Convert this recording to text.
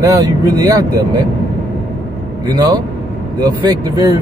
Now you really out there, man. You know, the effect the very